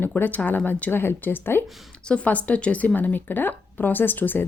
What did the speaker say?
కూడా చాలా మంచిగా హెల్ప్ చేస్తాయి. సో ఫస్ట్ వచ్చేసి మనం ఇక్కడ ప్రాసెస్ చూసేద్దాం.